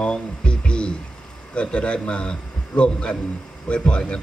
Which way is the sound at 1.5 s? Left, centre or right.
Left.